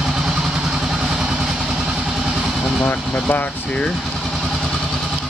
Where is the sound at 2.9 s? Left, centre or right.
Left.